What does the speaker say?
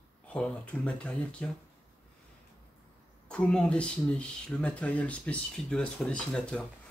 Oh là là, tout le matériel qu'il y a. Comment dessiner le matériel spécifique de l'astrodessinateur.